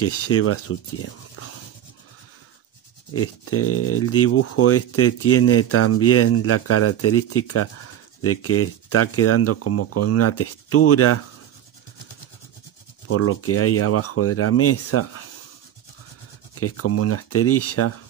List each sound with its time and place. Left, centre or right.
0.0 s speech: left
3.1 s speech: left
13.1 s speech: left
16.5 s speech: left